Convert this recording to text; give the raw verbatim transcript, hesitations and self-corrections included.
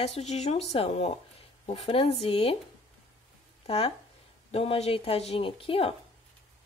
De junção, ó. Vou franzir, tá? Dou uma ajeitadinha aqui, ó.